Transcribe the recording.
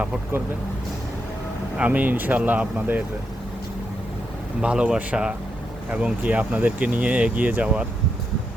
Support করবেন। আমি ইনশাল্লাহ আপনাদের ভালোবাসা এবং কি আপনাদেরকে নিয়ে এগিয়ে যাওয়ার।